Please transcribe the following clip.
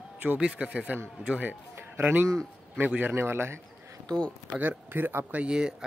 24 का सेशन जो है रनिंग में गुजरने वाला है। तो अगर फिर आपका ये